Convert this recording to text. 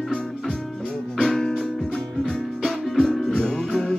有个你，有个。